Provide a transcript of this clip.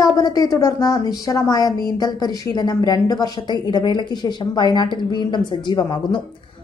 വ്യാപനത്തെ തുടർന്ന് നിശ്ചലമായ നീന്തൽ പരിശീലനം 2 വർഷത്തെ ഇടവേളയ്ക്ക് ശേഷം വയനാട്ടിൽ വീണ്ടും സജീവമാകുന്നു.